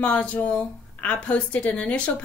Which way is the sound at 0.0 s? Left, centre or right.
Left.